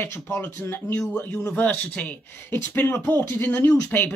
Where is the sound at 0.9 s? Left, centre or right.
Centre.